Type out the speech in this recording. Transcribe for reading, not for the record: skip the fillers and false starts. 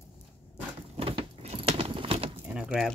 And I grab